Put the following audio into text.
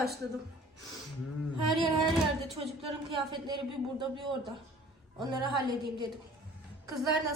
Başladım. Her yer her yerde, çocukların kıyafetleri bir burada bir orada. Onları halledeyim dedim. Kızlar.